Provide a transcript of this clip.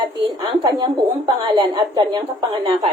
Natin ang kanyang buong pangalan at kanyang kapanganakan.